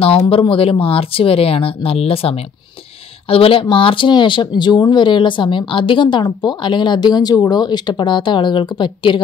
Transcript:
November മുതൽ March വരെയാണ് നല്ല സമയം. അതുപോലെ മാർച്ചിന് ശേഷം ജൂൺ വരെയുള്ള സമയം അധികം തണുപ്പോ അല്ലെങ്കിൽ അധികം ചൂടോ ഇഷ്ടപ്പെടാത്ത ആളുകൾക്ക് പറ്റിയൊരു